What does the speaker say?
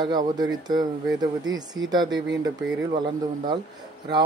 அவதரித்த வேதவதி சீதாதேவி என்ற பெயரில் வளர்ந்து வந்தாள்.